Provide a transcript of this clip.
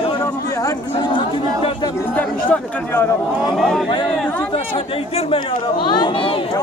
Ya Rabbi her türlü kötülüklerden bizden uzak kıl ya Rabbi. Ayağımızı taşa değdirme ya Rabbi.